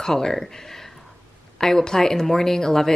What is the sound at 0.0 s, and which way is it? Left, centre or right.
Speech, centre.